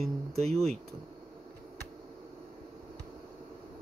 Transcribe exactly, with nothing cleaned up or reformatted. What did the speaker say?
oitenta e oito.